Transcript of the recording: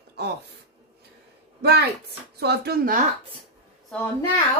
Off. Right, so I've done that. So now